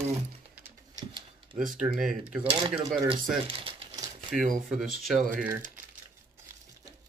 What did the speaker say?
This grenade, because I want to get a better scent feel for this Cella here.